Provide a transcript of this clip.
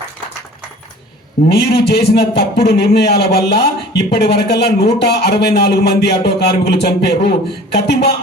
మీరు చేసిన తప్పుడు నిర్ణయాల వల్ల ఇప్పటి వరకల్లా 164 మంది ఆటో కార్మికులు చనిపోయారు. కతిమ.